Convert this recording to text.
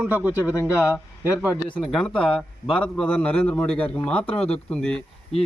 వచ్చే విధంగా ఏర్పాటు చేసిన ఘనత భారత ప్రధాని నరేంద్ర మోడీ గారికి మాత్రమే దక్కుతుంది. ఈ